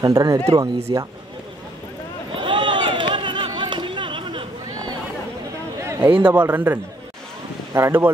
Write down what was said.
2 run எடுத்துருவாங்க ஈஸியாக. இந்த பால் 2 ரன். 2 பால்.